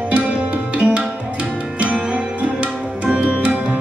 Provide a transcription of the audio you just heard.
(no speech)